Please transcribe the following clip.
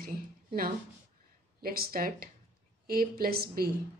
Now let's start. A plus B.